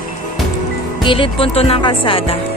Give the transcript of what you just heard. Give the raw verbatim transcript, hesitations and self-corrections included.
Gilid po ito ng kalsada.